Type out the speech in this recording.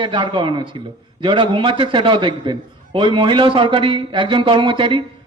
দাঁড় করানো ছিল যে ওরা ঘুমাচ্ছে সেটাও দেখবেন। ওই মহিলাও সরকারি একজন কর্মচারী।